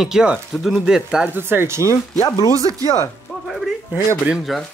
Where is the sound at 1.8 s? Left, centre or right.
Left.